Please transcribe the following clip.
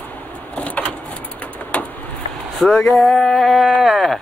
すげえ。